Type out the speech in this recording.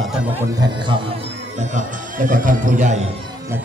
ท่านมงคลแผ่นคำนะครับ และก็ท่านผู้ใหญ่นะ